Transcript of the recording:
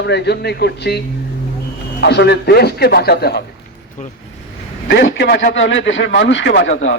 আমরা এই জন্যই করছি, আসলে দেশকে বাঁচাতে হবে। দেশকে বাঁচাতে হলে দেশের মানুষকে বাঁচাতে হবে।